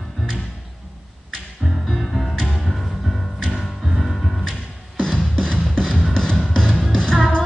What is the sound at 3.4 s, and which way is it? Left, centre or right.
Music, centre.